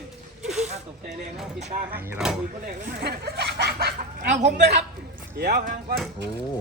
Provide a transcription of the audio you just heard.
ตกใจแรงนะปิดตา อันนี้เรา เอาผมด้วยครับ เดี๋ยวห่างก่อน โอ้